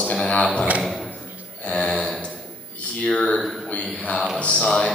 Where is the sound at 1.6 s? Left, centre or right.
Left.